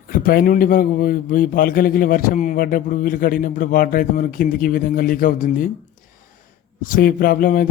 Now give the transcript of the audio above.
ఇక్కడ పైనుండి మనకు ఈ బాల్కనీకి వర్షం పడ్డప్పుడు, వీలు కడిగినప్పుడు వాటర్ అయితే మనకి కిందికి ఈ విధంగా లీక్ అవుతుంది. సో ఈ ప్రాబ్లం అయితే.